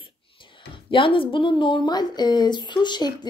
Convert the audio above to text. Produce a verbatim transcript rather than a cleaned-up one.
Yalnız bunun normal e, su şekli.